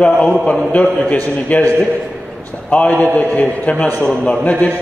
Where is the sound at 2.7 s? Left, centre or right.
Left.